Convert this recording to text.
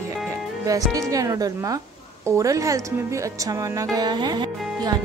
है। Vestige ganoderma oral health में भी अच्छा माना गया है, यानी।